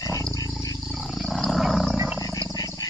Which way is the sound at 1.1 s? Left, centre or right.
Centre.